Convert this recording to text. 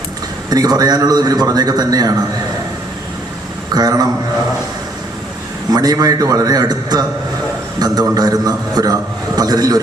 എനിക്ക് പറയാനുള്ളത് ഇവർ പറഞ്ഞൊക്കെ തന്നെയാണ്. കാരണം മണിയുമായിട്ട് വളരെ അടുത്ത ബന്ധമുണ്ടായിരുന്ന പലരിൽ.